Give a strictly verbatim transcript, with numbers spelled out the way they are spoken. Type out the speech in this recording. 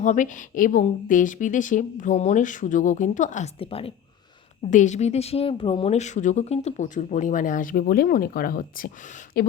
হবে এবং দেশ বিদেশে ভ্রমণের সুযোগও কিন্তু আসতে পারে। দেশ বিদেশে ভ্রমণের সুযোগও কিন্তু প্রচুর পরিমাণে আসবে বলে মনে করা হচ্ছে। এবং।